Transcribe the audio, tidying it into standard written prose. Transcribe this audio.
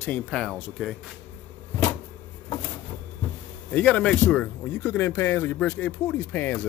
Pounds, okay? And you got to make sure when you're cooking in pans or your brisket, hey, pull these pans